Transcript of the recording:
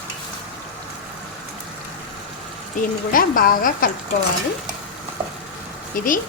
దీన్ని కూడా బాగా కలుపుకోవాలి. ఇది.